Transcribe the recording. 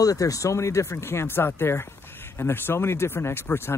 That there's so many different camps out there and there's so many different experts on